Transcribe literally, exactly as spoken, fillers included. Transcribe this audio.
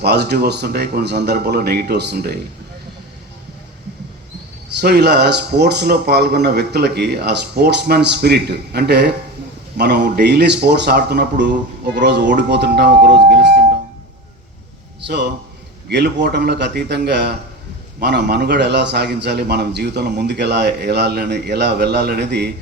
Positive వస్తుంటాయి, కొన్ని సందర్భాల్లో నెగిటివ్ వస్తుంటాయి. సో ఇలా స్పోర్ట్స్లో పాల్గొన్న వ్యక్తులకి ఆ స్పోర్ట్స్మెన్ స్పిరిట్ అంటే, మనం డైలీ స్పోర్ట్స్ ఆడుతున్నప్పుడు ఒకరోజు ఓడిపోతుంటాం, ఒకరోజు గెలుస్తుంటాం. సో గెలుపోటములకు అతీతంగా మన మనుగడ ఎలా సాగించాలి, మనం జీవితంలో ముందుకు ఎలా ఎలా ఎలా వెళ్ళాలనేది.